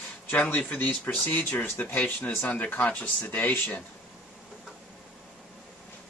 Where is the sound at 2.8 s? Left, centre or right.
Left.